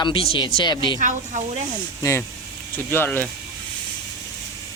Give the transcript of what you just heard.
ำพิเศษแซ่บดี เทาเทาได้หั่น นี่สุดยอดเลย.